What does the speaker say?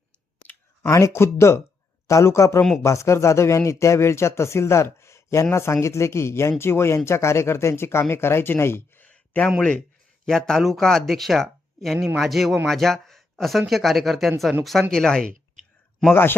आणि खुद्द तालुका प्रमुख भास्कर जाधव यांनी त्यावेळच्या तहसीलदार यांना सांगितले की यांची व यांच्या कार्यकर्त्यांची कामे करायची नाही. त्यामुळे या तालुका अध्यक्षा यांनी माझे व माझ्या असंख्य कार्यकर्त्यांचं नुकसान केलं आहे. मग अशा